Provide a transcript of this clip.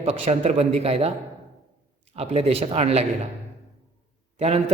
पक्षांतर बंदी कायदा आपल्या देशात आणला गेला. त्यानंतर.